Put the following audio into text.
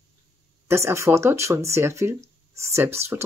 Das erfordert schon sehr viel Selbstvertrauen.